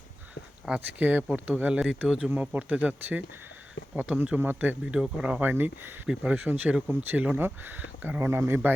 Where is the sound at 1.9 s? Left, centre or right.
Centre.